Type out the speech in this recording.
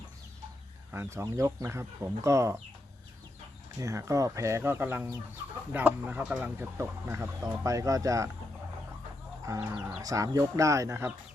ผ่าน2ยกนะครับ ผมก็ เนี่ยฮะก็แผลก็กำลังดำนะครับกำลังจะตกนะครับ ต่อไปก็จะ3ยกได้นะครับ